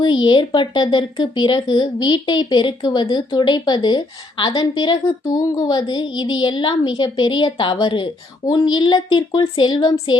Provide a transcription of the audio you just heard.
ஏற்பட்டதற்கு பிறகு வீட்டை பெருக்குவது, துடைப்பது, அதன் பிறகு தூங்குவது, இது எல்லாம் மிக பெரிய தவறு. உன் இல்லத்திற்குள் செல்வம்.